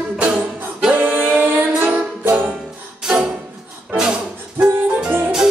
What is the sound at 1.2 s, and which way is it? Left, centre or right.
Music, right.